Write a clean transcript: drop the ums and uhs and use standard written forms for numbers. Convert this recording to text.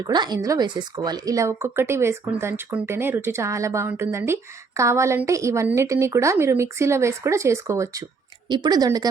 కూడా ఇందులో వేసేసుకోవాలి. ఇలా ఒక్కొక్కటి వేసుకుని దంచుకుంటేనే రుచి చాలా బాగుంటుందండి. కావాలంటే ఇవన్నిటిని కూడా మీరు మిక్సీలో వేసి కూడా చేసుకోవచ్చు. ఇప్పుడు దొండకాయ.